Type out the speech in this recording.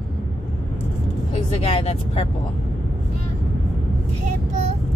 Who's the guy that's purple? Purple.